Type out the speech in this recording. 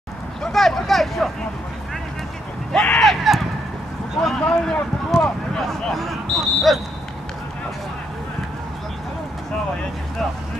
Другая, другая еще. Сава, я не ждал.